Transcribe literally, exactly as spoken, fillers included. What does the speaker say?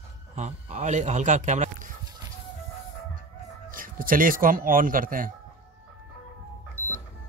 हाँ, अरे हल्का कैमरा। तो चलिए इसको हम ऑन करते हैं।